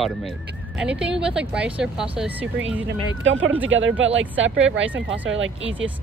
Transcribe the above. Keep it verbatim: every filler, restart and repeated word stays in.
To make. Anything with like rice or pasta is super easy to make. Don't put them together, but like separate rice and pasta are like easiest.